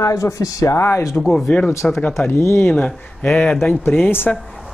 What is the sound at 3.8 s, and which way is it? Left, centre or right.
Speech, left.